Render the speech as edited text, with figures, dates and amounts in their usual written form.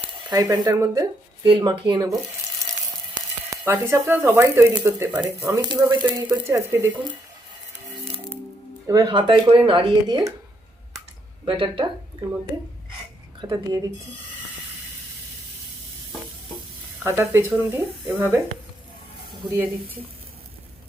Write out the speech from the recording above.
Fry প্যানটার মধ্যে তেল মাখিয়ে নেব। পাটিসাপটা সবাই তৈরি করতে পারে, আমি কিভাবে তৈরি করছি আজকে দেখুন। এবার হাতায় করে নাড়িয়ে দিয়ে ব্যাটারটা এর মধ্যে খাতা দিয়ে দিচ্ছি। হাতার পেছন দিয়ে এভাবে ঘুরিয়ে দিচ্ছি।